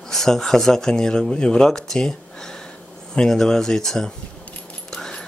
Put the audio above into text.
חזק אני הברגתי, הנה הדבר הזה יצא.